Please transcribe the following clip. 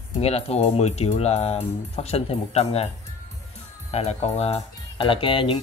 Nghĩa là thu hộ 10 triệu là phát sinh thêm 100 ngàn. Hay là còn hay là cái những.